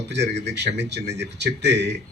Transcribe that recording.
తప్పు జరిగింది, క్షమించండి అని చెప్పి చెప్తే.